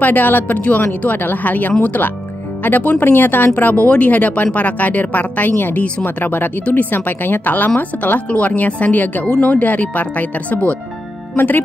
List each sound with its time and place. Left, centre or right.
0.0 s speech: left
3.9 s speech: left